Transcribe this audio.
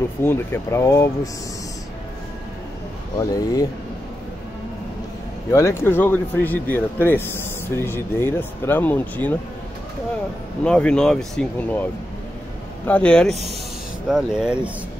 Fundo que é para ovos. Olha aí. E olha aqui o jogo de frigideira. Três frigideiras Tramontina, 9959. Talheres, talheres.